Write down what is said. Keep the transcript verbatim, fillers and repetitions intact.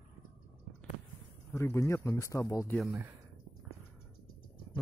Рыбы нет, но места обалденные.